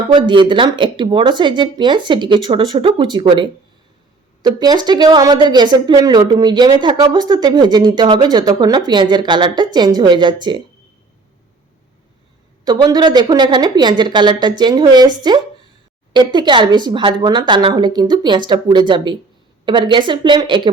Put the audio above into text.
তারপর দিয়ে দিলাম একটি বড় সাইজের পেঁয়াজ, সেটিকে ছোট ছোট কুচি করে। তো পেঁয়াজটাকেও আমাদের গ্যাসের flame low to মিডিয়ামে থাকা অবস্থাতে ভেজে নিতে হবে যতক্ষণ না পেঁয়াজের কালারটা চেঞ্জ হয়ে যাচ্ছে। তো বন্ধুরা দেখুন, এখানে পেঁয়াজের কালারটা চেঞ্জ হয়ে এসছে। এর থেকে আর বেশি ভাজবো না, তা না হলে কিন্তু পেঁয়াজটা পুড়ে যাবে। এবার গ্যাসের ফ্লেম একে